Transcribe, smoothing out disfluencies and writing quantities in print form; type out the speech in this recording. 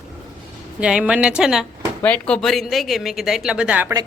જ્યાં મને છે ને વાટકો ભરીને દઈ ગઈ. મેં કીધું એટલા બધા આપણે.